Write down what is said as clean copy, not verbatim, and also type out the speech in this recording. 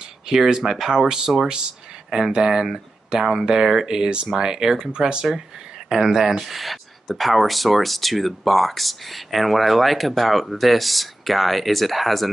Here is my power source, and then down there is my air compressor, and then the power source to the box. And what I like about this guy is it has